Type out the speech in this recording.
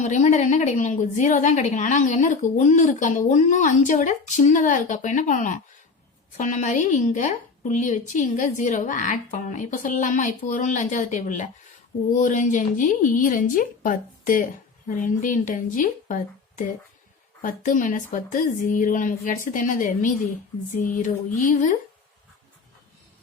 Reminder என்ன கிடைக்கணும்? நமக்கு 0 தான் கிடைக்கணும். ஆனால் அங்கே என்ன இருக்குது? 1 இருக்குது. அந்த 1 5ஐ விட சின்னதாக இருக்குது. அப்போ என்ன பண்ணணும்? சொன்ன மாதிரி இங்கே புள்ளி வச்சு இங்கே 0வை ஆட் பண்ணணும். இப்போ சொல்லலாமா? இப்போ வரும்ல அஞ்சாவது டேபிளில். ஓர் அஞ்சு அஞ்சு, ஈரஞ்சு 10, 2 இன்ட்டு 5 10, 10 மைனஸ் 10 0. நமக்கு கிடைச்சது என்னது? மீதி 0. ஈவு.